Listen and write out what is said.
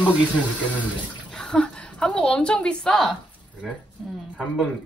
한복 있으면 좋겠는데. 한복 엄청 비싸. 그래? 응. 한 번.